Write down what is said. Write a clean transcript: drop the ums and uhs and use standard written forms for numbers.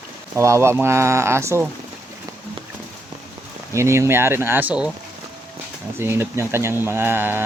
Kawawa mga aso. Yun yung may-ari ng aso, oh. Ang sininop niyang kanyang mga